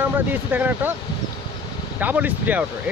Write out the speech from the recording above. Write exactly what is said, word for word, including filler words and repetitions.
আমরা দিয়েছি দেখেন একটা double speed aerator.